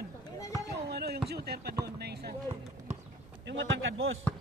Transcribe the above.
Yung ano, yung shooter pa doon na isa. Yung matangkad, boss.